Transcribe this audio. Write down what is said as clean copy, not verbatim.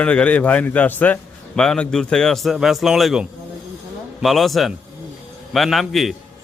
গাড়ি এই ভাই নিতে আসছে। ভাই অনেক দূর থেকে আসছে। ভাই আসসালামু আলাইকুম, ভালো আছেন? ভাইয়ের নাম কি?